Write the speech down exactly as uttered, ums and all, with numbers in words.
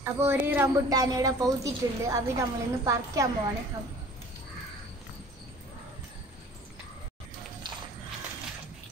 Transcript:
അപ്പോൾ ഒരു റംബുട്ടാനിയുടെ പൗത്തിട്ടുണ്ട്. അത് നമ്മളിന്ന് പറിക്കാൻ പോവാണ്.